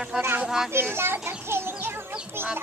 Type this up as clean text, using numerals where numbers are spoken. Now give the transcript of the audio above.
धो धा के।